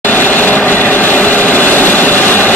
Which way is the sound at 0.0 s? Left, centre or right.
Left.